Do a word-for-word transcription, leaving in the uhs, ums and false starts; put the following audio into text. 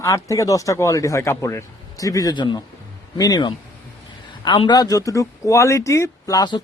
আট থেকে দশটা কোয়ালিটি হয় কাপড়ের থ্রি পিসের জন্য মিনিমাম। আমরা যতটুকু কোয়ালিটি প্লাস।